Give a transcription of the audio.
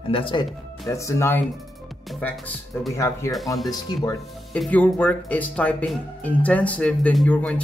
And that's it. That's the 9 effects that we have here on this keyboard. If your work is typing intensive, then you're going